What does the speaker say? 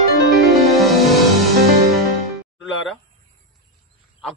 మిత్రులారా.